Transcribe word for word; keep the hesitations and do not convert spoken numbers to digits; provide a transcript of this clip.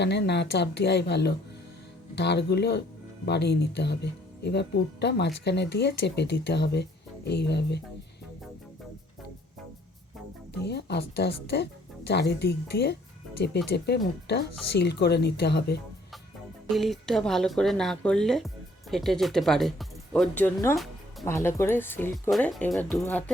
এখানে না চাপ দেওয়াই ভালো, ধারগুলো বাড়িয়ে নিতে হবে। এবার পুরটা মাঝখানে দিয়ে চেপে দিতে হবে এইভাবে দিয়ে আস্তে আস্তে চারিদিক দিয়ে চেপে চেপে মুখটা সিল করে নিতে হবে। সিলটা ভালো করে না করলে ফেটে যেতে পারে, ওর জন্য ভালো করে সিল করে এবার দু হাতে।